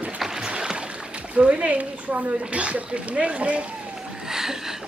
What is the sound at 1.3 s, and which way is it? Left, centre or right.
Speech, right.